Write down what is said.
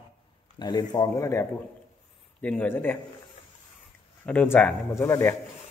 Này lên form rất là đẹp luôn, lên người rất đẹp. Nó đơn giản nhưng mà rất là đẹp.